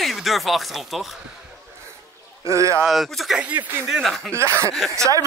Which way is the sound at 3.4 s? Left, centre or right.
Right.